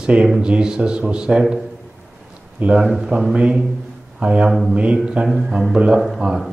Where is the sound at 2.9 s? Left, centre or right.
Centre.